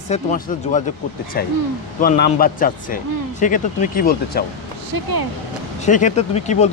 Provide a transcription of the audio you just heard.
তোমার সাথে যোগাযোগ করতে চাই, তোমার নাম্বার চাচ্ছে, সেক্ষেত্রে তুমি কি বলতে চাও? সেই ক্ষেত্রে তুমি কি বলতে?